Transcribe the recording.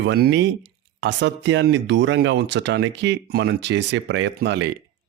ఇవన్నీ అసత్యాన్ని దూరంగా ఉంచటానికి మనం చేసే ప్రయత్నాలే.